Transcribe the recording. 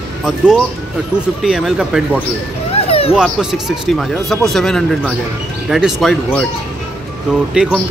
और दो 250 ml का पेट बॉटल वो आपको 660 में आ जाएगा, सपोज 700 में आ जाएगा। That is quite worth. तो टेक होम।